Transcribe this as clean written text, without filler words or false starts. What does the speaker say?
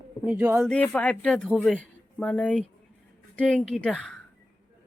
জল দিয়ে পাইপটা ধোবে, মানে ওই ট্যাঙ্কিটা।